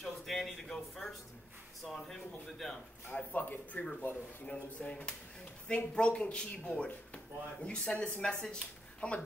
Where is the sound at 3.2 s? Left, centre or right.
Left.